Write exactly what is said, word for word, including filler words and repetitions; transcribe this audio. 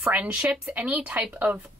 Friendships, any type of